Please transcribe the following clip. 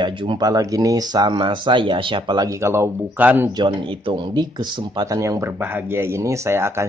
Ya, jumpa lagi nih sama saya, siapa lagi kalau bukan John Itung. Di kesempatan yang berbahagia ini saya akan